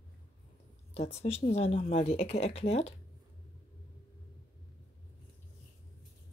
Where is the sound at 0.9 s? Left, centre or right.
Left.